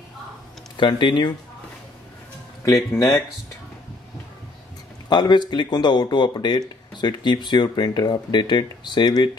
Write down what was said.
Continue. Click next. Always click on the auto update so it keeps your printer updated. Save it.